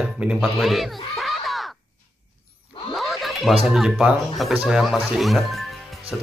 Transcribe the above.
Mini 4WD. Bahasanya Jepang, tapi saya masih ingat.